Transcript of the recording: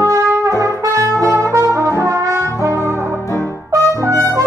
(no speech)